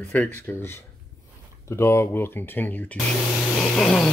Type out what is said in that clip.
Fix, because the dog will continue to shit.